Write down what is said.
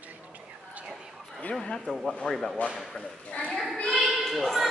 You don't have to worry about walking in front of the camera. Turn your feet.